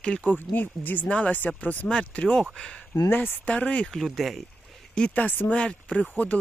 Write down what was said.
Кількох днів дізналася про смерть трьох нестарих людей. І та смерть приходила.